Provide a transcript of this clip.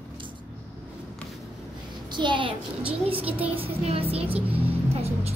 Que é jeans que tem esses negocinhos aqui. Tá, gente?